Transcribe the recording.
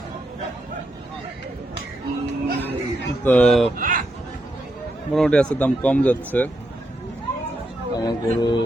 তো মোটামুটি আছে, দাম কম যাচ্ছে। আমার গরু।